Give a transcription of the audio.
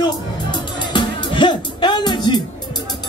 Hey, energy.